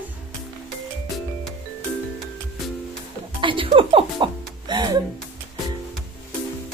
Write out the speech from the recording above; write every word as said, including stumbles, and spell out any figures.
Aduh.